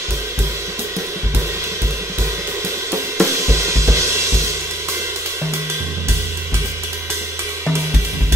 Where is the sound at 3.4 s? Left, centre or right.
Right.